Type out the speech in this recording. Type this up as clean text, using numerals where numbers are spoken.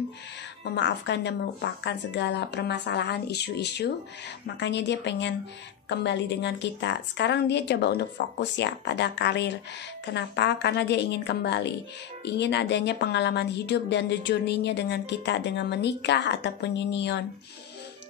Memaafkan dan melupakan segala permasalahan, isu-isu. Makanya dia pengen kembali dengan kita. Sekarang dia coba untuk fokus ya pada karir. Kenapa? Karena dia ingin kembali, ingin adanya pengalaman hidup dan the journey-nya dengan kita, dengan menikah ataupun union.